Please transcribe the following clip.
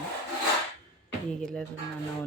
ಈಗೆಲ್ಲರೂ ನಾನು.